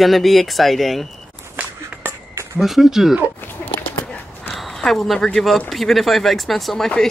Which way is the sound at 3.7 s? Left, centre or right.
Left.